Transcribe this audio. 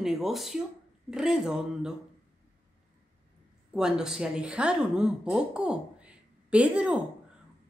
Negocio redondo. Cuando se alejaron un poco, Pedro